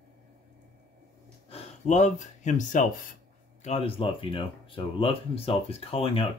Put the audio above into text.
Love himself, God is love, you know, so love himself is calling out